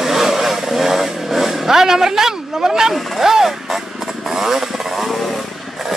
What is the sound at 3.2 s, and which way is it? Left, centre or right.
Music, centre.